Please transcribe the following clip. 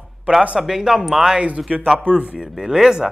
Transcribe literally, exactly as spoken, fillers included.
pra saber ainda mais do que tá por vir, beleza?